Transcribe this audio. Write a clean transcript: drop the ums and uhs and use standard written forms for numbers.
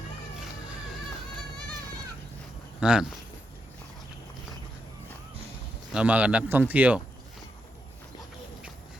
นั่น เรามากับนักท่องเที่ยว